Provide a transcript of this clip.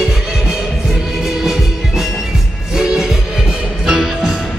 (no speech)